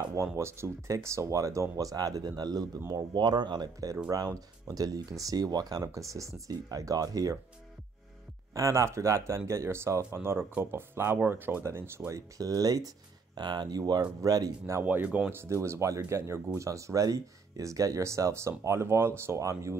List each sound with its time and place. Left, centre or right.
0.1 s speech: right
3.2 s speech: right
4.1 s speech: right
8.5 s speech: right
10.1 s speech: right
12.1 s speech: right
14.8 s speech: right
15.2 s speech: right